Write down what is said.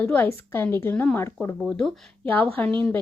Ice ಕ್ಯಾಂಡಿಗಳನ್ನ ಮಾಡಿಕೊಡ್ಬೋದು. ಯಾವ ಹಣ್ಣಿನ.